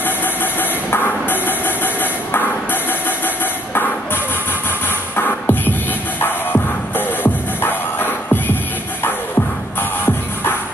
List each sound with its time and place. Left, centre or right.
0.0 s music: left
4.8 s music: left
9.8 s music: left